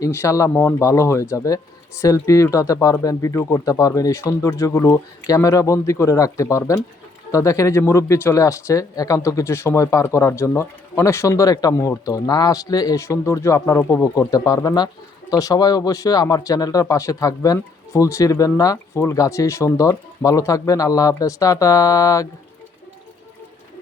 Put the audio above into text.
ইনশাল্লাহ মন ভালো হয়ে যাবে। সেলফি উঠাতে পারবেন, ভিডিও করতে পারবেন, এই সৌন্দর্যগুলো ক্যামেরা বন্দি করে রাখতে পারবেন। তা দেখেন এই যে মুরব্বী চলে আসছে একান্ত কিছু সময় পার করার জন্য। অনেক সুন্দর একটা মুহূর্ত, না আসলে এই সৌন্দর্য আপনারা উপভোগ করতে পারবেন না। তো সবাই অবশ্যই আমার চ্যানেলটার পাশে থাকবেন, ফুল ছিঁড়বেন না, ফুল গাছেই সুন্দর। ভালো থাকবেন, আল্লাহ হাফেজ, টাটা।